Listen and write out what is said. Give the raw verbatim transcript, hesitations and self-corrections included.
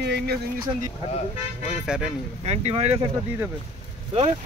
Injection দিয়ে ওই স্যারে নিয়ে অ্যান্টিভাইরাস একটা দিয়ে দেবে।